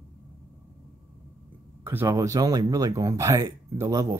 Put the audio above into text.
Because I was only really going by the level